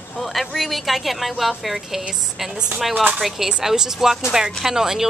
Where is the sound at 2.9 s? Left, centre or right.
Right.